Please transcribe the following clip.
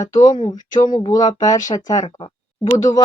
Тому, в чому була перша церква. Будувати.